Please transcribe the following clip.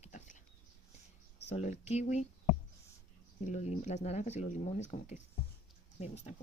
Quitársela. Solo el kiwi y las naranjas y los limones como que me gustan.